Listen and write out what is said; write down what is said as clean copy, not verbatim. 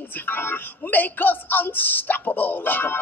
Make us unstoppable.